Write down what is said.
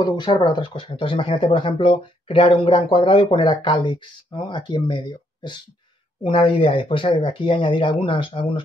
Usar para otras cosas. Entonces imagínate, por ejemplo, crear un gran cuadrado y poner a Calix, ¿no?, aquí en medio. Es una idea. Después aquí añadir algunos.